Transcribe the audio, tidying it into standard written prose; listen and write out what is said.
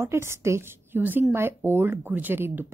Got it stitched using my old Gurjari dupatta.